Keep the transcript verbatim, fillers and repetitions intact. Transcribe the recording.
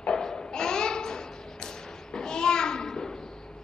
S M.